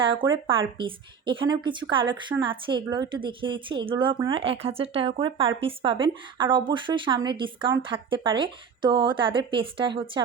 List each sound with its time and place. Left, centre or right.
0.0 s a woman's voice: right